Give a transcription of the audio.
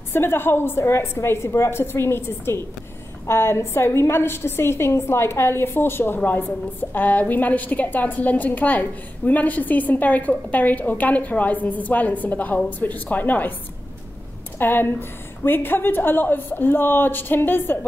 Some of the holes that were excavated were up to 3 metres deep. So we managed to see things like earlier foreshore horizons. We managed to get down to London clay. We managed to see some buried organic horizons as well in some of the holes, which was quite nice. We uncovered a lot of large timbers that